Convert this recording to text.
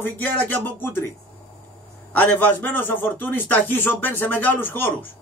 Φιγκέρα και από Κούτρι. Ανεβασμένος ο Φορτούνης, ταχύς ο Μπεν σε μεγάλους χώρους.